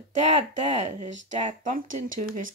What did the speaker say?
Dad, Dad, his dad thumped into his